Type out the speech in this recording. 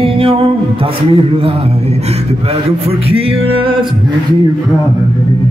You toss me a lie, to beg of forgiveness, making you cry.